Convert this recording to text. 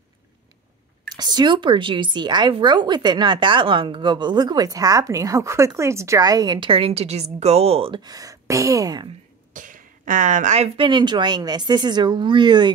Super juicy. I wrote with it not that long ago, but look at what's happening, how quickly it's drying and turning to just gold. Bam! I've been enjoying this. This is a really